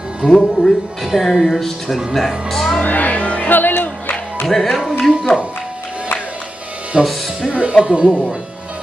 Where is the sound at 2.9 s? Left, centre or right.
Left.